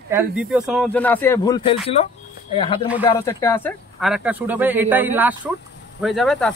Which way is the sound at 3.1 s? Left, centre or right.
Centre.